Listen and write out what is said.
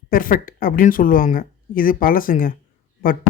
Perfect அப்படின்னு சொல்லுவாங்க. இது பழசுங்க. பட்.